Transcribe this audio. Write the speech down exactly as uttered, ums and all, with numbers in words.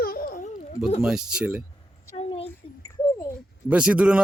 বদমাইশ ছেলে। বেশি দূরে না।